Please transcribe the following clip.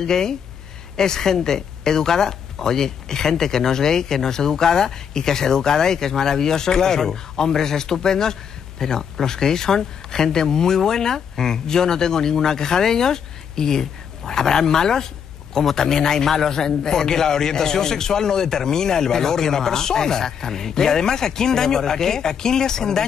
Gay es gente educada. Oye, hay gente que no es gay, que no es educada y que es educada y que es maravilloso, que son hombres estupendos, pero los gays son gente muy buena, yo no tengo ninguna queja de ellos y habrán malos, como también hay malos Porque la orientación sexual no determina el valor de una persona. Exactamente. Y además, ¿a quién le hacen daño?